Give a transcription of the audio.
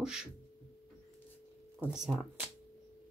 Comme ça.